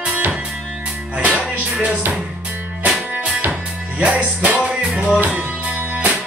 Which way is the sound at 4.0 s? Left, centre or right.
Right.